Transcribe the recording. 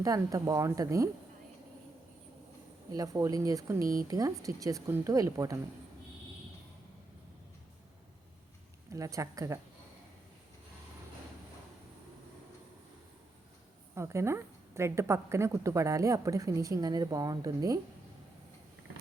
అంత బాగుంటుంది. ఇలా ఫోల్డింగ్ చేసుకుని నీట్గా స్టిచ్ చేసుకుంటూ వెళ్ళిపోవటమే ఇలా చక్కగా. ఓకేనా? థ్రెడ్ పక్కనే కుట్టుపడాలి, అప్పుడే ఫినిషింగ్ అనేది బాగుంటుంది.